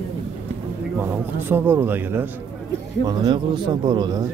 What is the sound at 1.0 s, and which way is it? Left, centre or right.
A man's voice, centre.